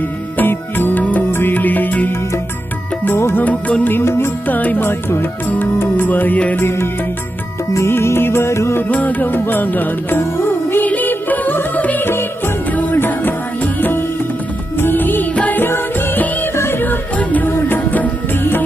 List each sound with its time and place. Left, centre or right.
0.3 s music: left
1.3 s music: left
3.3 s music: left
4.0 s music: left
4.4 s music: left
4.9 s music: left
6.6 s music: left
8.8 s music: left
16.6 s music: left